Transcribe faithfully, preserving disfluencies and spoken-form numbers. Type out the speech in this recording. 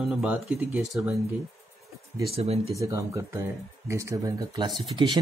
हमने बात की थी गैस टरबाइन की, गैस टरबाइन कैसे काम करता है, गैस टरबाइन का क्लासिफिकेशन।